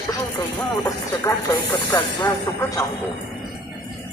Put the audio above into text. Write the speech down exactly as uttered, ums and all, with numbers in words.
Żółtej linii ostrzegawczej podczas wjazdu pociągu.